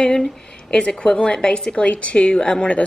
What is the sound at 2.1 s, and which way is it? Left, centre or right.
Speech, left.